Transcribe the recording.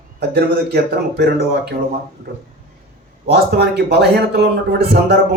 18వ కీర్తన 32వ వాక్యంలో ఉంటుంది. వాస్తవానికి బలహీనతలో ఉన్నటువంటి సందర్భం.